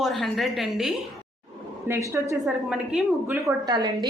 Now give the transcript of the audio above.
400 అండి. నెక్స్ట్ వచ్చేసరికి మనకి ముగ్గులు కొట్టాలండి.